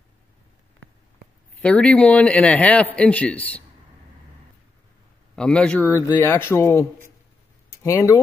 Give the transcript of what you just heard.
31 and a half inches. I'll measure the actual handle.